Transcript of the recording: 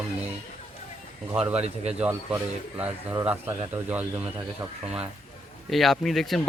নেই, ঘর বাড়ি থেকে জল পড়ে, প্লাস ধরো রাস্তাঘাটেও জল জমে থাকে সব সময়। এই আপনি দেখছেন।